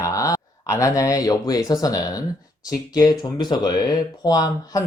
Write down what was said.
안 하냐의 여부에 있어서는 직계 존비속을 포함한.